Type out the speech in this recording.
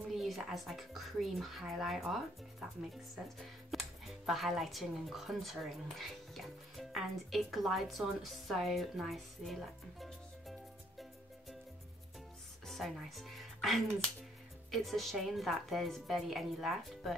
Really use it as like a cream highlighter, if that makes sense. For highlighting and contouring, yeah. And it glides on so nicely, like so nice. And it's a shame that there's barely any left, but